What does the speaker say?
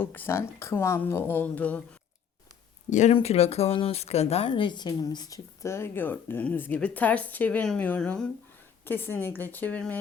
Çok güzel kıvamlı oldu. Yarım kilo kavanoz kadar reçelimiz çıktı. Gördüğünüz gibi ters çevirmiyorum. Kesinlikle çevirmeye.